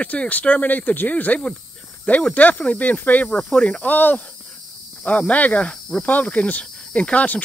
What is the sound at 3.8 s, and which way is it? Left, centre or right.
Cricket, left.